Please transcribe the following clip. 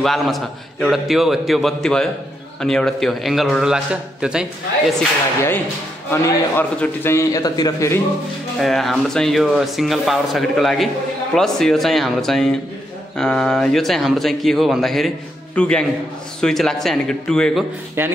वालमा छ एउटा त्यो बत्ती भयो, अनि एउटा त्यो एङ्गल होल्डर लाग्छ, त्यो चाहिँ एसीको लागि है। अनि अर्कोचोटि चाहिँ यतातिर फेरि हाम्रो चाहिँ यो सिङ्गल पावर सर्किटको लागि, प्लस यो चाहिँ हाम्रो चाहिँ के हो भन्दाखेरि to gang switch लाग्छ, यानि कि टु वेको, यानि।